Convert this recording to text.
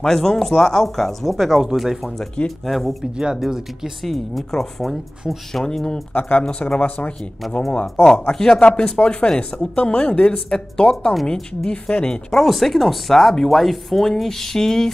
Mas vamos lá ao caso. Vou pegar os dois iPhones aqui, né? Vou pedir a Deus aqui que esse microfone funcione e não acabe nossa gravação aqui. Mas vamos lá. Ó, aqui já tá a principal diferença. O tamanho deles é totalmente diferente. Para você que não sabe, o iPhone X